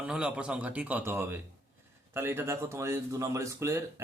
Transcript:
হলে অপর সংখ্যাটি কত হবে? তাহলে এটা দেখো তোমাদের 2 নম্বর স্কুলের।